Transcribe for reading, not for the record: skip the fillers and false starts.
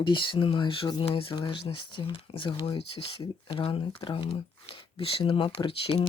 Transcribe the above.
Більше немає жодної залежності. Загоюються всі рани, травми. Більше нема причин.